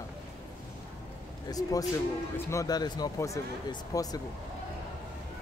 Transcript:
It's possible. It's not that it's not possible. It's possible.